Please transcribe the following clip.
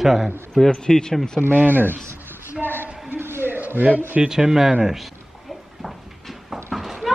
Time. We have to teach him some manners. Yes, you do. We have to teach him manners.